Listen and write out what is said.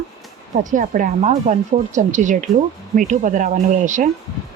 પછી આપણે આમાં 1/4 ચમચી જેટલું મીઠું પધરાવવાનું રહેશે.